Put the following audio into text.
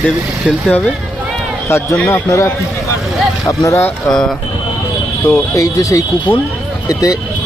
ফেলতে হবে। তার জন্য আপনারা তো এই যে সেই কুপন, এতে।